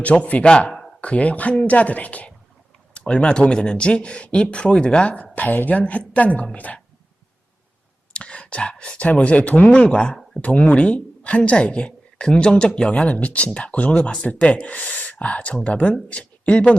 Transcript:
조피가 그의 환자들에게 얼마나 도움이 되는지 이 프로이드가 발견했다는 겁니다. 자, 잘 모르겠어요. 동물과 동물이 환자에게 긍정적 영향을 미친다. 그 정도 봤을 때, 정답은 1번.